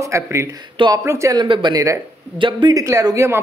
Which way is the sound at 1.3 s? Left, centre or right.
Right.